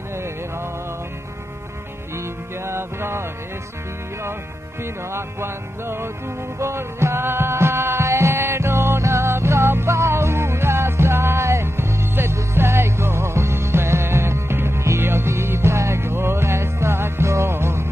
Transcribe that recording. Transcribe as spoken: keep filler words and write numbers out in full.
Finché avrò respiro, fino a quando tu vorrai, e non avrò paura, sai, se tu sei con me. Io ti prego, resta con